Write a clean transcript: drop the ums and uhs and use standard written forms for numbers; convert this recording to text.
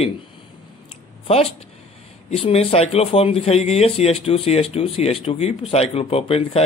First इसमें साइक्लोफॉर्म दिखाई गई है, CH2 CH2 CH2 की साइक्लोप्रोपेन दिखाया।